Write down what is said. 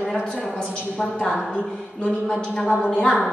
Generazione, ho quasi 50 anni, non immaginavamo neanche.